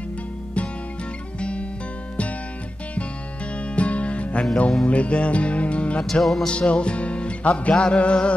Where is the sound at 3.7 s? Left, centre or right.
Left.